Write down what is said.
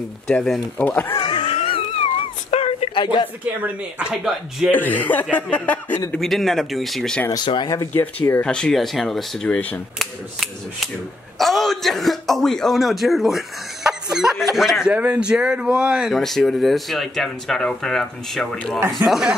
Devin. Oh, sorry. I got the camera to me. I got Jared and Devin. And we didn't end up doing Secret Santa, so I have a gift here. How should you guys handle this situation? Paper, scissors, shoot. Oh, oh wait. Oh no, Jared won. Winner. Devin, Jared won. You want to see what it is? I feel like Devin's got to open it up and show what he lost.